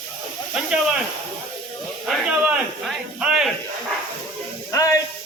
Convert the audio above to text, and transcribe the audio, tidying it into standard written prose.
55, 55, 60, 60.